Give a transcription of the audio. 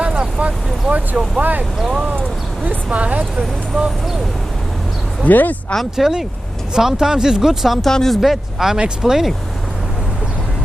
Gotta fucking watch your bike, bro. This my headphone is not good. Yes, I'm telling. Sometimes it's good, sometimes it's bad. I'm explaining.